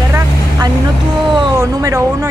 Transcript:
Al minuto número 1.